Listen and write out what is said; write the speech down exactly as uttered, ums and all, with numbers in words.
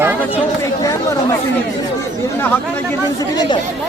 Çok bekleyen var ama senin. Birine hakkına girdiğinizi bilin de.